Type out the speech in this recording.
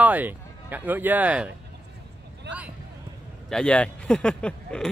Rồi, ngặt ngược về. Chạy về.